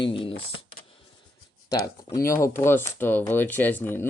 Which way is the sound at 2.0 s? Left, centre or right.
Centre.